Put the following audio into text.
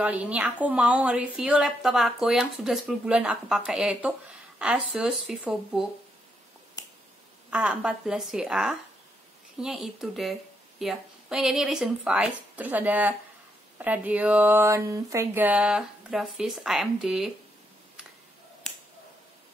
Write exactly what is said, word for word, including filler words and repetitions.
Kali ini aku mau review laptop aku yang sudah sepuluh bulan aku pakai, yaitu Asus VivoBook A empat belas C A. Kayaknya itu deh ya. Pokoknya ini Ryzen lima, terus ada Radeon Vega grafis A M D.